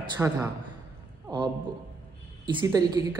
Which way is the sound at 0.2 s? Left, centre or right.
Centre.